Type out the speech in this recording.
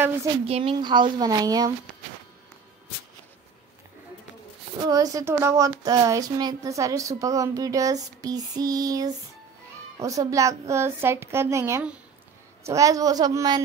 अब इसे gaming house बनाएंगे हम। तो इसे थोड़ा बहुत इसमें इतने सारे super computers, PCs वो सब लाकर सेट कर देंगे। तो गाइस वो सब मैं।